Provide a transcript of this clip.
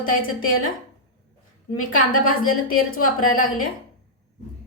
ओतायचं तेल. मी कांदा भाजलेलं तेलच वापरायला लागले.